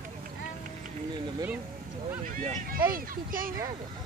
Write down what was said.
In the middle? Yeah. Hey, he can't grab it.